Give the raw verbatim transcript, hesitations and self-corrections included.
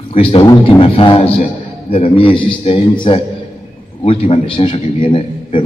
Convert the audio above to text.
Questa ultima fase della mia esistenza, ultima nel senso che viene per